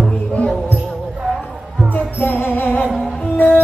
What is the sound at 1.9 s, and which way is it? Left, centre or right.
Music, left.